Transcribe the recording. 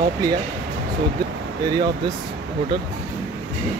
Top लिया है। So this area of this hotel.